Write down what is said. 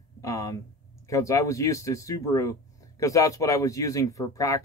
Because I was used to Subaru, because that's what I was using for